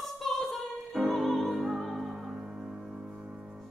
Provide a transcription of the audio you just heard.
Sposa allora.